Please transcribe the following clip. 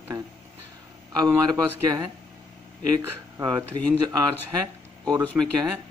हैं। अब हमारे पास क्या है, एक three hinge arch है और उसमें क्या है,